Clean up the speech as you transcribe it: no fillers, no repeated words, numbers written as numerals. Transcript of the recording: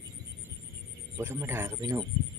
บ่ธรรมดาครับพี่น้อง